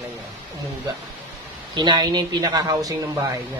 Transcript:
Umuga. Kinain na yung pinaka-housing ng bahay niya.